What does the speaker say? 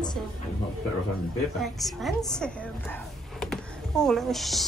Not better off having paper. Expensive. Oh, little.